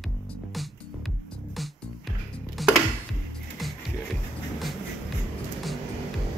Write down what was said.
Okay.